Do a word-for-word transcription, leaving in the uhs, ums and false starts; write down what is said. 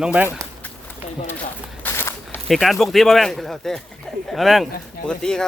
น้องแบงค์ เหตุการณ์ปกติป่ะแบงค์ แล้วแต่ นะแบงค์ ปกติครับ.